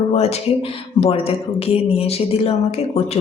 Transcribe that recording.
আজকে। বর দেখো গিয়ে নিয়ে এসে দিল আমাকে কচু।